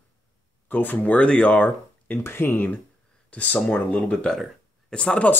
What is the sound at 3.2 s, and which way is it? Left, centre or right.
Speech, left.